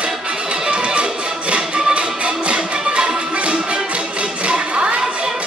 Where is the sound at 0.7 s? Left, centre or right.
Right.